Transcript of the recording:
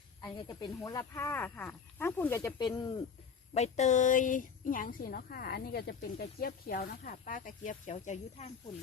อันนี้ก็จะเป็นโหระพาค่ะทางพุ่นก็จะเป็นใบเตยอหย่างสิเนาะค่ะ อันนี้ก็จะเป็นกระเจี๊ยบเขียวเนาะค่ะป้ากระเจี๊ยบเขียวจะอยู่ทางพุ่น